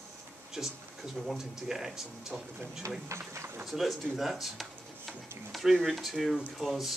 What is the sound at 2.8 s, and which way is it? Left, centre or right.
Speech, right.